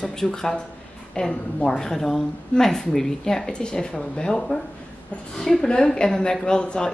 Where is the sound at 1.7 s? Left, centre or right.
Centre.